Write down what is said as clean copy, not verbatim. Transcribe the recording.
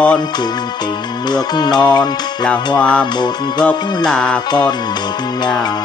Chung tình nước non, là hoa một gốc, là con một nhà.